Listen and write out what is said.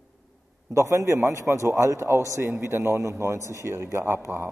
Und auch wenn wir manchmal so alt aussehen wie der 99-jährige Abraham.